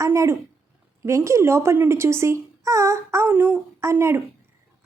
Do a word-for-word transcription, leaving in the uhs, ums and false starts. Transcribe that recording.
అన్నాడు. వెంకీ లోపల నుండి చూసి, "ఆ, అవును" అన్నాడు.